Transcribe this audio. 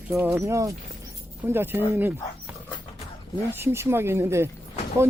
그러면 혼자 제니는 심심하게 있는데.